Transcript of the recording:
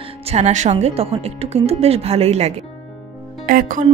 ছানার সঙ্গে, তখন একটু কিন্তু বেশ ভালোই লাগে। এখন।